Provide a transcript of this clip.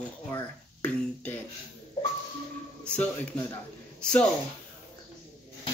Or being dead. So ignore that. So.